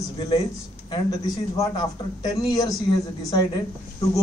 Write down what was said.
Village, and this is what after 10 years he has decided to go.